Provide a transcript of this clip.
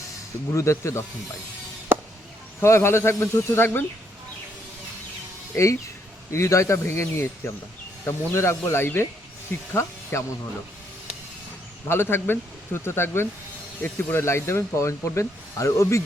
গুরুদেবকে দর্শন পাই। সবাই ভালো থাকবেন, সুস্থ থাকবেন। এই হৃদয়টা ভেঙে নিয়ে এসেছি আমরা, তা মনে রাখবো লাইভে শিক্ষা কেমন হলো। ভালো থাকবেন, সুস্থ থাকবেন। একটি করে লাইক দেবেন, কমেন্ট করবেন, আর অভিজ্ঞ।